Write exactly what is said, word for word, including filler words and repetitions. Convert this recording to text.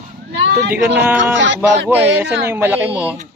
Ito, di ka na bago eh. Saan na yung malaki mo?